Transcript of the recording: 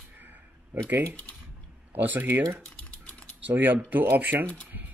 Okay, also here. So you have two options.